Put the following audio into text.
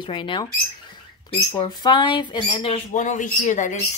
Right now. 3, 4, 5, and then there's one over here that is